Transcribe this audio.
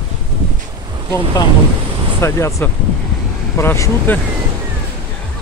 Вон там вон садятся парашюты.